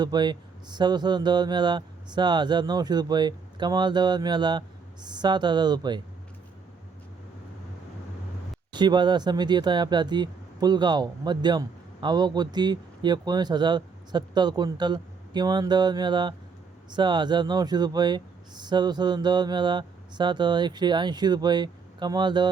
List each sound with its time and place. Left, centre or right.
0.0 s speech: centre
8.7 s speech: centre